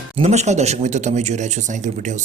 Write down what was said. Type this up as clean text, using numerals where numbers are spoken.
નમસ્કાર દર્શક મિત્રો, તમે જોઈ રહ્યા છો સાંઈ ગ્રુપ.